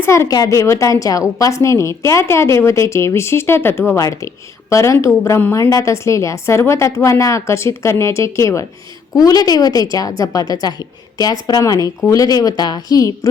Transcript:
सारख्या देवतांच्या उपासनेने त्या त्या देवतेचे विशिष्ट तत्व वाढते, परंतु ब्रह्मांडात असलेल्या सर्व तत्वांना आकर्षित करण्याचे केवळ कुलदेवतेच्या जपातच आहे. त्याचप्रमाणे कुलदेवता ही.